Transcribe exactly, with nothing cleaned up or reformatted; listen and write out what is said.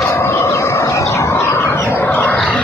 (no speech)